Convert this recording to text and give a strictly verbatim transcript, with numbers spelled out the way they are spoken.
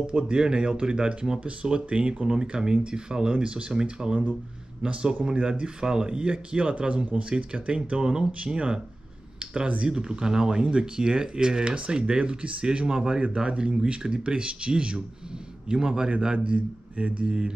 O poder, né, e a autoridade que uma pessoa tem economicamente falando e socialmente falando na sua comunidade de fala. E aqui ela traz um conceito que até então eu não tinha trazido para o canal ainda, que é, é essa ideia do que seja uma variedade linguística de prestígio e uma variedade de, de